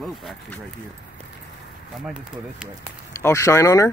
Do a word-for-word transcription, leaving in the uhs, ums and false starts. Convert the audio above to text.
Slope actually right here. I might just go this way. I'll shine on her.